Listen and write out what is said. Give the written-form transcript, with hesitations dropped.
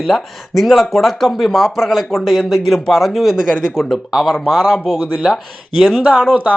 നിങ്ങളെ കൊടക്കമ്പി മാപ്രകളെ കൊണ്ട് എന്തെങ്കിലും പറഞ്ഞു എന്ന് കരുതിക്കൊണ്ടും അവർ മാറാൻ പോകുന്നില്ല. എന്താണോ